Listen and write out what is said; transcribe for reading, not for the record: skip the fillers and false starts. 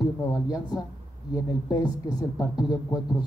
Nueva Alianza, y en el PES, que es el Partido Encuentro.